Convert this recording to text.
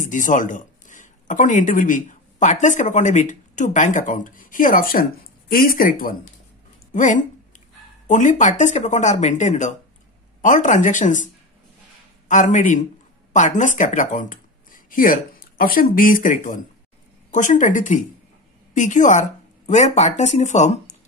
Dissolved. Account entry will be partners capital account debit to bank account. Here option A is correct one. When only partners capital account are maintained, all transactions are made in partners capital account. Here option B is correct one. Question 23. PQR were partners in a firm.